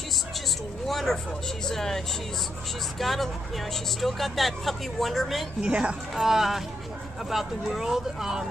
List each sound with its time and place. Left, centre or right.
0.8 s speech: centre
3.0 s speech: centre
5.6 s a woman's voice: right
6.1 s speech: centre